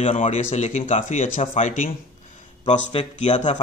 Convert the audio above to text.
Warrior से, लेकिन काफ़ी अच्छा फाइटिंग प्रोस्पेक्ट किया था।